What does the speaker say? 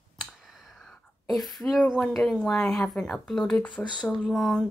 If you're wondering why I haven't uploaded for so long,